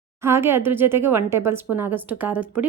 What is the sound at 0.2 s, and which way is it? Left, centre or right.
Speech, centre.